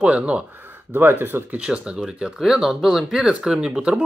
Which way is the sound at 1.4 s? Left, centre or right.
Centre.